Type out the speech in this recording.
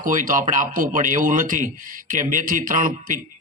હોય તો આપણે આપવું પડે. એવું નથી કે 2થી 3.